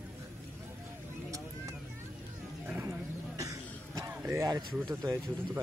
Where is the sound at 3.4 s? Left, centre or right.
Right.